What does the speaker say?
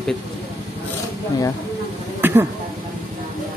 Ini ya.